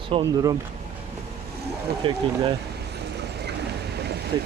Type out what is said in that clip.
Son durum bu şekilde.